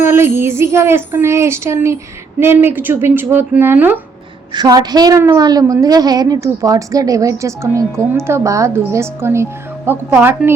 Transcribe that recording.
వాళ్ళు ఈజీగా వేసుకునే హెయిర్ స్టైల్ని నేను మీకు చూపించబోతున్నాను. షార్ట్ హెయిర్ ఉన్న వాళ్ళు ముందుగా హెయిర్ని 2 పార్ట్స్గా డివైడ్ చేసుకొని కోమ్తో బాగా దువ్వేసుకొని ఒక పార్ట్ని